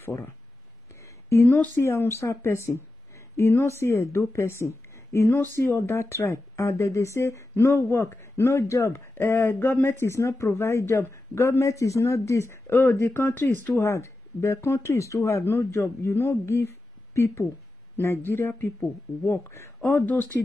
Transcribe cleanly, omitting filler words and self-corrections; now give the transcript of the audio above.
For am. E no see Hausa person, e no see Edo person, e no see other tribe, and dem dey say no work, no job, government is not provide job, government is not this, oh, the country is too hard. The country is too hard, no job. You no give people, Nigeria people, work. All those children.